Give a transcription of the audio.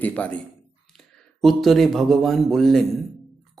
পারে। উত্তরে ভগবান বললেন,